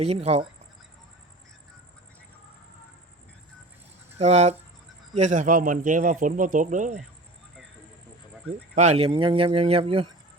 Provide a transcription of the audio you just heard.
กินข้าว แต่ว่าอย่าสะฟ้าวมั่นใจว่าฝนบ่ตกเด้อ ฟ้าเหลี่ยมแงบๆ แงบๆ อยู่